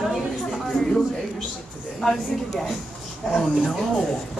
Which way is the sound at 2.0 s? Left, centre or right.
Centre.